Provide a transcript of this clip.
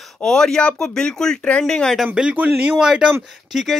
और ये आपको बिल्कुल ट्रेंडिंग आइटम, बिल्कुल न्यू आइटम, ठीक है।